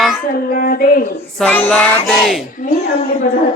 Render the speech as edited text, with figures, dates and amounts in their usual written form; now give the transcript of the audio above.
सल्ला देईन. सल्ला देईन. मी अंमली पदार्थ.